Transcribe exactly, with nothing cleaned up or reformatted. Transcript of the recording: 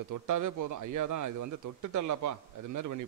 தொட்டாவே போதும் ஐயா தான் இது வந்து தொட்டுட்டல்லப்பா, அது மாதிரி பண்ணி.